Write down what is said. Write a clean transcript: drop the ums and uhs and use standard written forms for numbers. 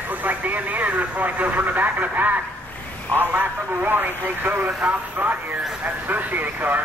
Looks like Dan Nieder to the point goes from the back of the pack. On lap number 1, he takes over the top spot here at Associated Car.